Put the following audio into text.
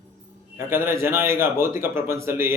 ಯಾಕಂದರೆ ಜನ ಈಗ ಭೌತಿಕ ಪ್ರಪಂಚದಲ್ಲಿ.